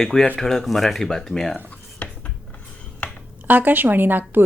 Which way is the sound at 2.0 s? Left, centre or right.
Left.